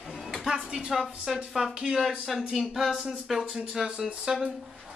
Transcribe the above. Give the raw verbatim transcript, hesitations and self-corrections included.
Capacity twelve seventy-five kilos, seventeen persons, built in two thousand seven.